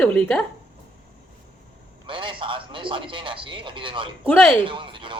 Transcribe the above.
ठेवली का? नाही नाही, साधी चैन आहे अशी डिझाईन वाली. कुठं आहे? जुडे.